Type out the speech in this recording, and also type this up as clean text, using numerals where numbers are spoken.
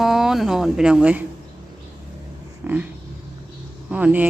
อนฮ้อนพี่น้องเอ้ย ฮ้อนแฮ